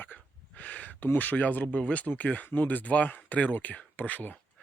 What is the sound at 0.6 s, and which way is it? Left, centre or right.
Speech, left.